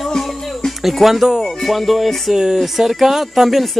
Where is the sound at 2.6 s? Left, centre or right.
Centre.